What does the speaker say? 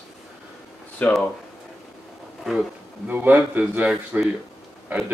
So, But the length is actually.